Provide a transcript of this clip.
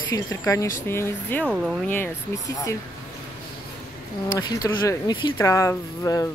Фильтр, конечно, я не сделала. У меня смеситель. Фильтр уже не фильтр, а